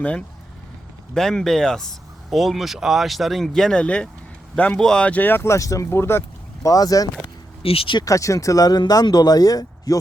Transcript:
Bembeyaz olmuş ağaçların geneli. Ben bu ağaca yaklaştım. Burada bazen işçi kaçıntılarından dolayı.